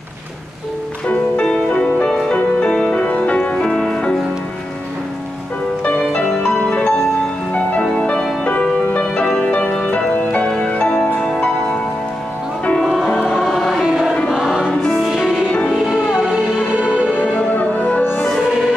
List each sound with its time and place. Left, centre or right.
1.0 s music: left
3.8 s music: centre
5.9 s music: centre
10.5 s music: centre
11.1 s music: centre
12.8 s music: centre
13.8 s choir: centre
14.7 s music: centre
15.0 s music: centre
17.2 s music: left